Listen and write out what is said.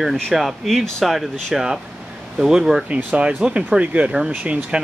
Here in the shop, Eve's side of the shop, the woodworking side, is looking pretty good. Her machine's kind